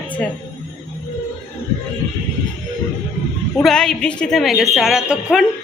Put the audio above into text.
আচ্ছা, পুরাই বৃষ্টি থেমে গেছে। আর এতক্ষণ।